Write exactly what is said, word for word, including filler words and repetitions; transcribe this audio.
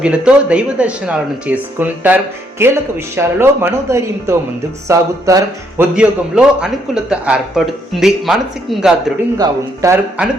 సభ్యులతో దైవ దర్శనాలను చేసుకుంటారు. కీలక విషయాలలో మనోధైర్యంతో ముందుకు సాగుతారు. ఉద్యోగంలో అనుకూలత ఏర్పడుతుంది. మానసికంగా దృఢంగా ఉంటారు. అను.